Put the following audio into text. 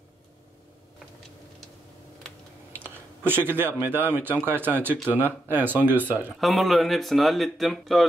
Bu şekilde yapmaya devam edeceğim. Kaç tane çıktığını en son göstereceğim. Hamurların hepsini hallettim.